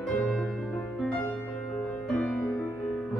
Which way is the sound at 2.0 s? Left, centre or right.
Centre.